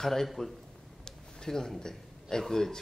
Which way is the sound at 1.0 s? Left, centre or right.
Centre.